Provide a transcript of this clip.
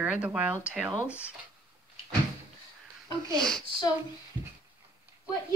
The Wild Tales. Okay, so what you